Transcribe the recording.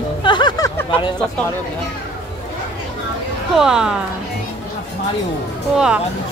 Sotong. Wah. Wah.